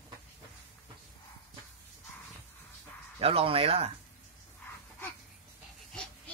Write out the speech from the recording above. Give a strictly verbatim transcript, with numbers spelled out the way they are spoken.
有浪嚟啦！